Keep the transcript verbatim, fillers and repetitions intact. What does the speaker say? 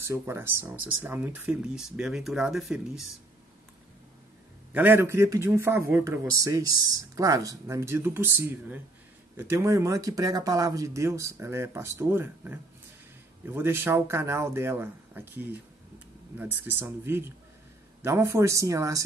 Seu coração. Você será muito feliz. Bem-aventurado é feliz. Galera, eu queria pedir um favor para vocês. Claro, na medida do possível, né? Eu tenho uma irmã que prega a palavra de Deus, ela é pastora, né? Eu vou deixar o canal dela aqui na descrição do vídeo. Dá uma forcinha lá.